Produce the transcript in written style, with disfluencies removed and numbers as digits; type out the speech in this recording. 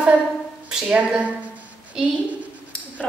Przyjemne i